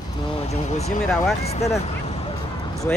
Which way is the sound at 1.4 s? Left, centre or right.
Centre.